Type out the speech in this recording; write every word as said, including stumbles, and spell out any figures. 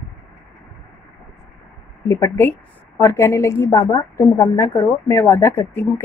लिपट गई और कहने लगी, बाबा तुम गम ना करो, मैं वादा करती हूँ।